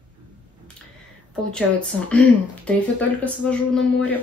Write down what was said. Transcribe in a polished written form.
Получается, Тэфи только свожу на море.